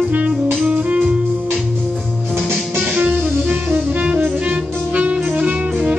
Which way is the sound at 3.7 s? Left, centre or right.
Right.